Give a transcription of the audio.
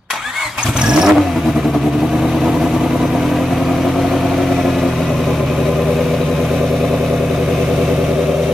(no speech)